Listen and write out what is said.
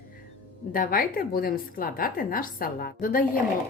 Давайте будемо складати наш салат. Додаємо